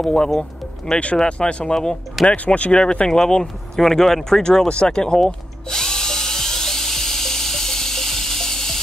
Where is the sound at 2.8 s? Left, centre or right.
Left.